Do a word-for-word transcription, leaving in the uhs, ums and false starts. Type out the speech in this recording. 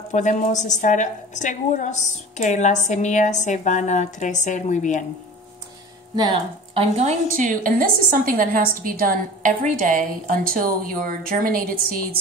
Podemos estar seguros que las semillas se van a crecer muy bien. Now, I'm going to, and this is something that has to be done every day until your germinated seeds.